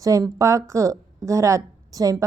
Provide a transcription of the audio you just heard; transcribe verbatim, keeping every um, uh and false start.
स्वयंपाकघरात स्वयंपाक.